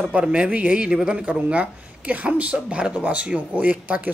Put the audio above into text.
पर मैं भी यही निवेदन करूंगा कि हम सब भारतवासियों को एकता के।